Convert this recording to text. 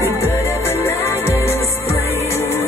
Bird every night in spring.